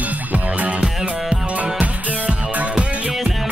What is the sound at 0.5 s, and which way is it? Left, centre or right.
Music, right.